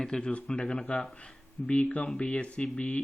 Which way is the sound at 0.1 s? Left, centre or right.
Left.